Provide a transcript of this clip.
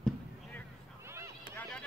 Down, down,